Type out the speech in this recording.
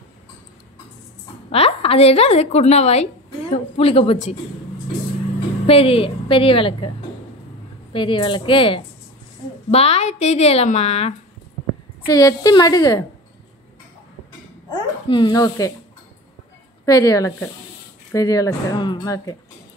அது என்ன? அது குர்ணாவாய் புளிக்க போச்சு. பெரிய பெரிய விளக்கு, பெரிய விளக்கு. பாய் தேதியலம்மா. சரி, எத்தி மடுகு. ஓகே. பெரிய விளக்கு, பெரிய விளக்கு. ஓகே.